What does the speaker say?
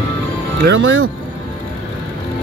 Mira, Mayo.